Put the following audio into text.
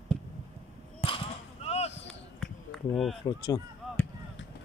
Bravo Fıratcan.